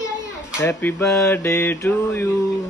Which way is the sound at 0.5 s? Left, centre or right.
Centre.